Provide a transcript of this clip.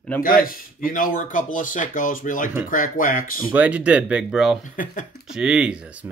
And I'm guys, you know we're a couple of sickos. We like to crack wax. I'm glad you did, big bro. Jesus, man.